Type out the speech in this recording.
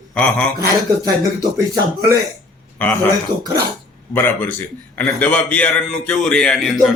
હા હા કારક જ થાય, નકર તો પૈસા મળે. મળે તો ખરા જ. બરાબર છે. અને દવા બિયારણનું કેવું રહે આની અંદર?